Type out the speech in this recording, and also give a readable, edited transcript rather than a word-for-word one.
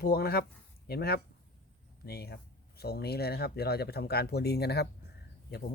พวงนะครับ เห็นไหมครับ นี่ครับทรงนี้เลยนะครับ เดี๋ยวเราจะไปทำการพรวนดินกันนะครับ เดี๋ยวผม